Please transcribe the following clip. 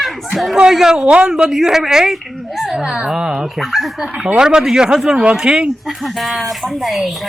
Oh my God, one, but you have eight? Ah, okay. What about your husband working? Panday.